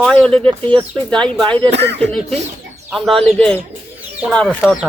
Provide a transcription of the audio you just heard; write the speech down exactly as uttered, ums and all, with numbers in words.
হয় ওদিকে টিএসপি যাই বাইরে কিনেছি আমরা ওদিকে পনেরোশো টাকা।